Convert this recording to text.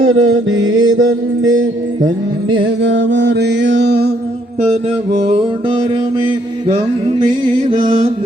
നീ തന്നെ കന്യകമറിയാം തനുപോണ്ടൊരുമേ ഗം നീ.